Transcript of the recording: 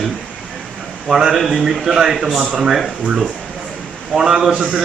വളരെ ലിമിറ്റഡ് ആയിട്ട് മാത്രമേ ഉള്ളൂ. ഓണാഘോഷത്തിന്.